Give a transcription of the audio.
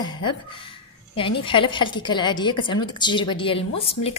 يعني بحال الكيكه العادية، كتعملوا ديك التجربة ديال الموس ملي.